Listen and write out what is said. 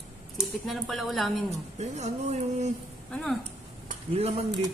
Sipit na lang pala ulamin mo. Eh, ano yung Ano? Yung laman dito.